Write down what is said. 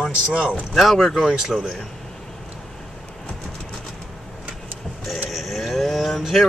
Going slow. Now we're going slowly. And here